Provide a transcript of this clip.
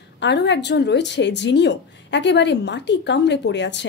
আরও একজন রয়েছে যিনিও একেবারে মাটি কামড়ে পড়ে আছেন।